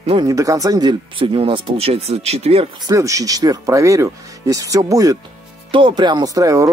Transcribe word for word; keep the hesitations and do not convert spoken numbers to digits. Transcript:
Ну, не до конца недели, сегодня у нас получается четверг. В следующий четверг проверю. Если все будет, то прям устраиваю.